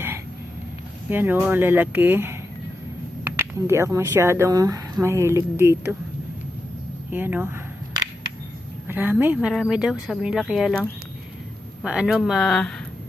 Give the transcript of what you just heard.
Yan o, ang lalaki. Hindi ako masyadong mahilig dito. Yan o. Marami, marami daw. Sabi nila kaya lang maano.